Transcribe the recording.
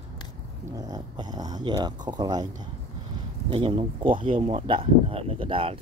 បេះយកខុសកន្លែងទៅនេះខ្ញុំនឹងគាស់យកមកដាក់នៅកដាល។